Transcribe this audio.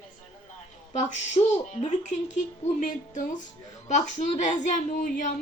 Bak şu Burger King, bu McDonald's. Bak şunu benzeyen bir oyun.